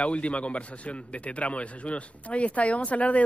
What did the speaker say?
La última conversación de este tramo de desayunos. Ahí está, y vamos a hablar de